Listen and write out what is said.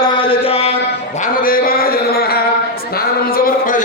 చ వామదేవాయ నమః. స్నానం సమర్పయామి.